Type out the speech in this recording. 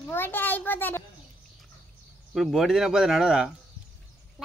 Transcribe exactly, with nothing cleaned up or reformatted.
బోటి అయిపోతారు. ఇప్పుడు బోటి తినకపోతే నడదా?